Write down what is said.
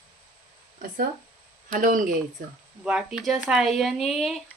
असं हलवून घ्यायचं. वाटीच्या साहाय्याने.